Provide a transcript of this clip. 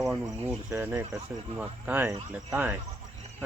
Mood છે નહીં કસરતમાં કાંઈ એટલે કાંઈ.